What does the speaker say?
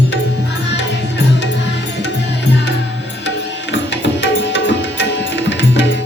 Maharashtra.